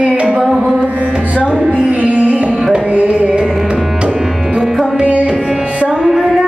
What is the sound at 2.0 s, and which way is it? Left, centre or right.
Music, right.